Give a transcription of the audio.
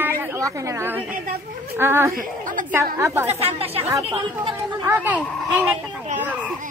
Walking around. So, opo. Santa siya. Opo. Okay, ingat na kayo.